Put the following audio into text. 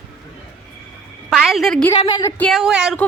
পায়েলদের গ্রামের কেউ এরকম।